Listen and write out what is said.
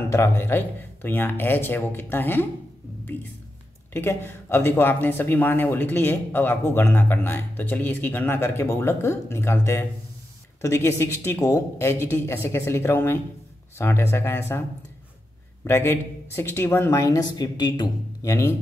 अंतराल है, राइट। तो यहाँ h है वो कितना है 20, ठीक है। अब देखो आपने सभी मान है वो लिख लिए, अब आपको गणना करना है। तो चलिए इसकी गणना करके बहुलक निकालते हैं। तो देखिए 60 को as it is ऐसे कैसे लिख रहा हूँ मैं, 60 ऐसा का ऐसा, ब्रैकेट 61 माइनस 52 यानी